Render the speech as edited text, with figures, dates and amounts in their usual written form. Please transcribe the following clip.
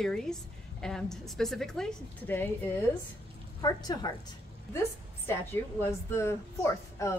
Series, and specifically today is Heart to Heart. This statue was the fourth of